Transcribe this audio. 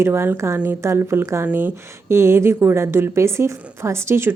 బీరువాలు కానీ తలుపులు కానీ ఏది కూడా దులిపేసి ఫస్ట్ ఈ.